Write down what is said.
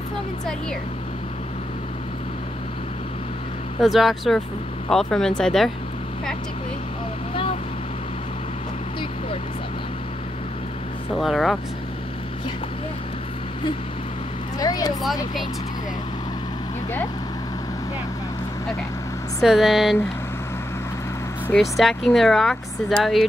From inside here. Those rocks were all from inside there? Practically all of them. Well, 3/4 of them. That's a lot of rocks. Yeah. Yeah. It's very a lot of pain to do that. You good? Yeah, I'm fine. Okay. So then you're stacking the rocks. Is that what you're